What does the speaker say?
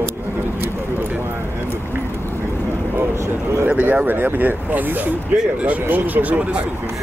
Whenever y'all ready, I'll be here. Can you shoot? Yeah, those are the real pipes.